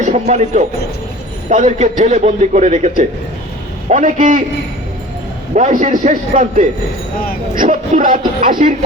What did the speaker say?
সম্মানিত, তাদেরকে জেলে বন্দি করে রেখেছে। অনেকেই বয়সের শেষ প্রান্তে 70-80।